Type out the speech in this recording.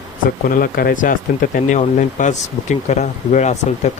जर कोणाला करायचं असेल तर त्यांनी online pass booking करा, वेळ असेल तर.